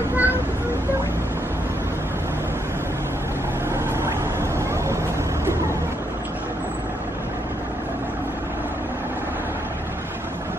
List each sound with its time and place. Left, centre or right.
0.1 s vehicle: right
3.7 s vehicle: right